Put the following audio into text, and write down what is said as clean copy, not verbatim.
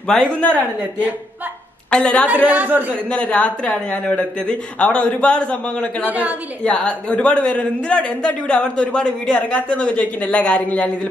വൈകുന്നേരമാണല്ലേ എത്തിയത്? അല്ല, രാത്രി, സോറി, ഇന്നലെ രാത്രിയാണ് ഞാൻ ഇവിടെ എത്തിയത്. അവിടെ ഒരുപാട് സംഭവങ്ങളൊക്കെ ഉണ്ട്. ഒരുപാട് പേര് എന്തിനാണ് എന്താ ഇവിടെ അവിടുത്തെ ഒരുപാട് വീഡിയോ ഇറങ്ങാത്തെന്നൊക്കെ ചോദിക്കുന്ന എല്ലാ കാര്യങ്ങളും ഞാൻ ഇതിൽ.